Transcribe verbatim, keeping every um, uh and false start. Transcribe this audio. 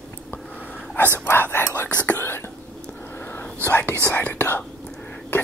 I said, wow, that looks good. So I decided to get